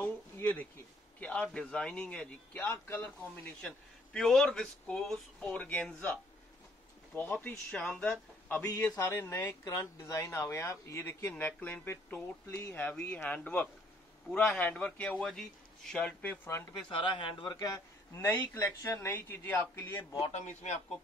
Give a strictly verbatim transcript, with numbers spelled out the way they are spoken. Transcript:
ये देखिए क्या डिजाइनिंग है जी, क्या colour combination, pure viscose organza, बहुत ही शानदार। अभी ये सारे नए करंट डिजाइन आ गए हैं। ये देखिए नेकलाइन पे totally heavy handwork, पूरा हैंडवर्क किया हुआ जी। शर्ट पे फ्रंट पे सारा हैंडवर्क है। नई कलेक्शन, नई चीजें आपके लिए। बॉटम इसमें आपको।